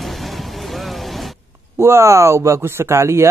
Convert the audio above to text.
Wow, bagus sekali ya.